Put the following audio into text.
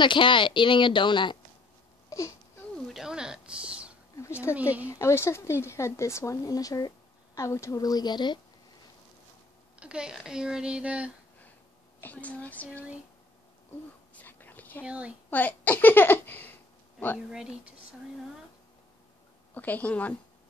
A cat eating a donut. Ooh, donuts. I wish that they had this one in a shirt. I would totally get it. Okay, are you ready to sign off, Haley? Ooh, is that Grumpy Cat? Haley. What? Are you ready to sign off? Okay, hang on.